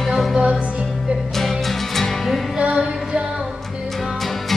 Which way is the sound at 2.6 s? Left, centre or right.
Right.